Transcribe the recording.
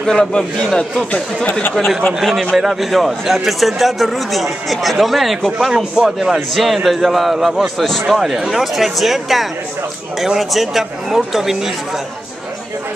Quella bambina, tutti quelli bambini meravigliosi. Ha presentato Rudy. Domenico, parla un po' dell'azienda e della vostra storia. La nostra azienda è un'azienda molto vinifica.